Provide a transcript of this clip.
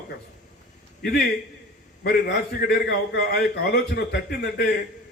అవకాశం ఇది. మరి రాజశేఖర్ గారికి ఆ యొక్క ఆలోచన తట్టిందంటే.